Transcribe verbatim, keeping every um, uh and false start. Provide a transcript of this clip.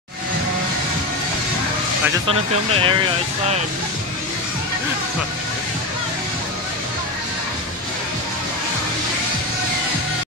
I just wanna film the area, it's fine.